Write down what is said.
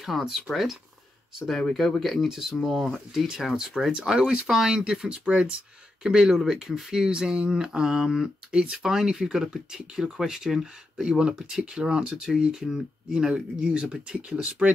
Card spread. So there we go. We're getting into some more detailed spreads. I always find different spreads can be a little bit confusing. It's fine if you've got a particular question that you want a particular answer to. You can, you know, use a particular spread.